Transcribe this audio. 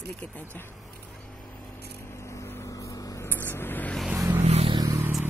Sedikit aja.